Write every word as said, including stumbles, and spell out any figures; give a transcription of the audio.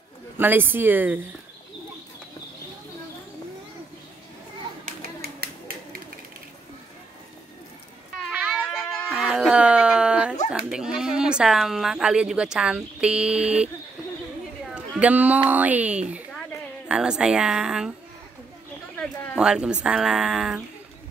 Malaysia. Halo, cantik. Hmm, sama kalian juga cantik. Gemoy. Halo sayang. Waalaikumsalam.